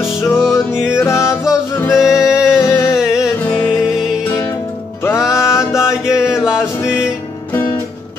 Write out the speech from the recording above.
Όνειρα δοσμένη, πάντα γελαστή.